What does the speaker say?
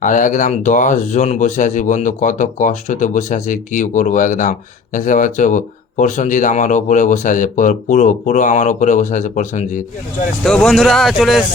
আর একদম 10 জন বসে আছি বন্ধু, কত কষ্টতে বসে আছি, কি করবো একদম। দেখতে পাচ্ছ প্রসেনজিৎ আমার ওপরে বসে আছে, পুরো পুরো আমার ওপরে বসে আছে প্রসেনজিৎ। তো বন্ধুরা চলে।